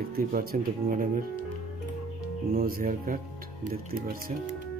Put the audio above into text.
দেখতেই পাচ্ছেন তপু ম্যাডামের nose hair cut, দেখতেই পাচ্ছেন।